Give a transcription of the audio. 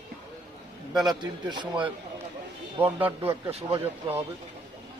বেলা 3টের সময় বর্ণাঢ্য একটা শোভাযাত্রা হবে।